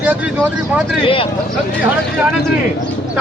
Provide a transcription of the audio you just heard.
33, 34, 35, 36, 37, 38.